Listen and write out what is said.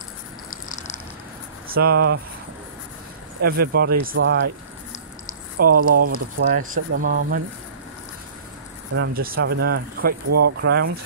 So everybody's like all over the place at the moment, and I'm just having a quick walk round.